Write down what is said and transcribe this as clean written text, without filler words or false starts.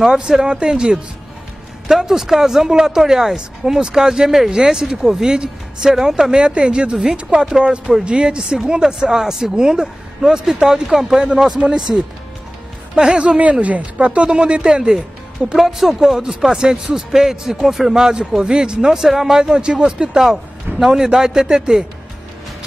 Serão atendidos. Tanto os casos ambulatoriais como os casos de emergência de Covid serão também atendidos 24 horas por dia, de segunda a segunda, no hospital de campanha do nosso município. Mas resumindo, gente, para todo mundo entender, o pronto-socorro dos pacientes suspeitos e confirmados de Covid não será mais no antigo hospital, na unidade TTT.